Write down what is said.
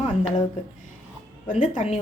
அந்த அளவுக்கு வந்து தண்ணி.